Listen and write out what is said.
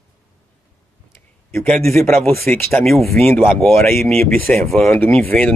Eu quero dizer para você que está me ouvindo agora e me observando, me vendo.